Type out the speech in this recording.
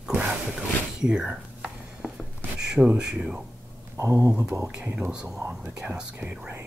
Graphic over here shows you all the volcanoes along the Cascade Range.